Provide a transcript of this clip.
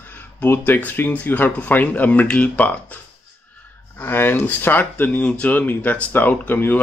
Both the extremes, you have to find a middle path and start the new journey. That's the outcome. You